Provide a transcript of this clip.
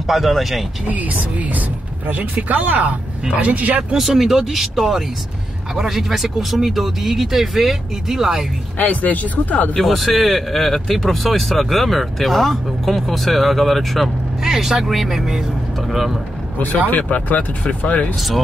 Pagando a gente. Isso. Pra gente ficar lá. A gente já é consumidor de stories. Agora a gente vai ser consumidor de IGTV e de live. É, isso daí eu tinha escutado. E você tem profissão Instagrammer? Como que a galera te chama? É, Instagrammer mesmo. Instagrammer. Você é o quê? Atleta de Free Fire, é isso? Sou.